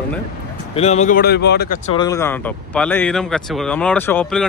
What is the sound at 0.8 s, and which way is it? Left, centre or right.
Speech, centre.